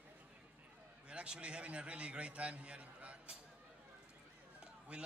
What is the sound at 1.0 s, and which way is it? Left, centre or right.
A man's voice, centre.